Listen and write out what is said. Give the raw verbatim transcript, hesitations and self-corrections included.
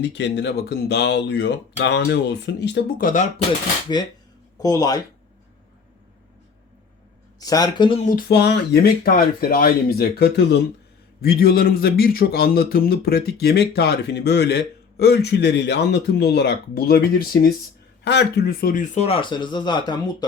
Kendine bakın dağılıyor. Daha ne olsun? İşte bu kadar pratik ve kolay. Serkan'ın Mutfağı yemek tarifleri ailemize katılın. Videolarımızda birçok anlatımlı pratik yemek tarifini böyle ölçüleriyle anlatımlı olarak bulabilirsiniz. Her türlü soruyu sorarsanız da zaten mutlaka